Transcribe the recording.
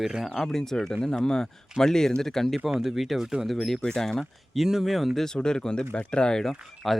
போயிடுறேன் அப்படின்னு சொல்லிட்டு வந்து நம்ம மல்லி இருந்துட்டு கண்டிப்பாக வந்து வீட்டை விட்டு வந்து வெளியே போயிட்டாங்கன்னா இன்னுமே வந்து சுடருக்கு வந்து பெட்டர் ஆகிடும். அது.